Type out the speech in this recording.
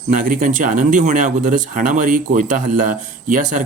नागरिकांची आनंदी होण्याअगोदरच हाणामारी, कोयता हल्ला यासारख्या.